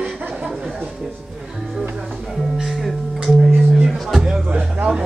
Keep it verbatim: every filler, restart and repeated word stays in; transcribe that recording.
Sehr gut.